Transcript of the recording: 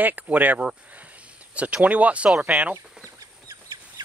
Whatever. It's a 20-watt solar panel.